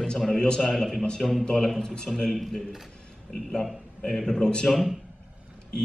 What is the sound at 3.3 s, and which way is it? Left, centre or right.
Speech, centre.